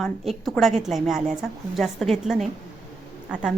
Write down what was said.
एक तुकडा घेतला आहे मी आल्याचा, खूप जास्त घेतलं नाही. आता.